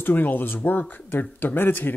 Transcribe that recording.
Doing all this work, they're meditating.